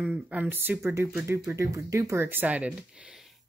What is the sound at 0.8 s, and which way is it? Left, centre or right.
Speech, right.